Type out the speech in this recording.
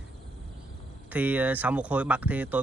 Thì sau một hồi bắt thì tôi.